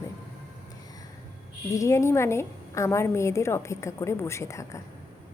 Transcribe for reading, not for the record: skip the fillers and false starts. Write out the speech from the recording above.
বিরিয়ানি মানে আমার মেয়েদের অপেক্ষা করে বসে থাকা।